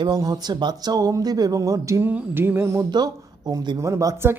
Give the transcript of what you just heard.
এবং হচ্ছে বাচ্চাও ওম দিবে এবং ডিমের মধ্যেও ওম দিবে, মানে বাচ্চাকে।